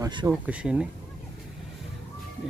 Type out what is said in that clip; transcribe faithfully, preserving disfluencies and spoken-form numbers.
Masuk ke sini.